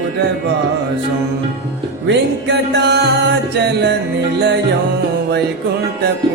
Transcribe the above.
Vasam Venkatachala Nilayam Vaikuntha.